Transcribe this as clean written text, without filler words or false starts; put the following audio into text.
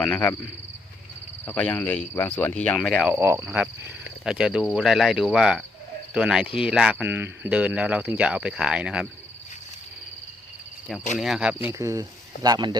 นะครับ แล้วก็ยังเหลืออีกบางส่วนที่ยังไม่ได้เอาออกนะครับ เราจะดูไล่ๆดูว่าตัวไหนที่รากมันเดินแล้วเราถึงจะเอาไปขายนะครับ อย่างพวกนี้นะครับ นี่คือรากมันเดิน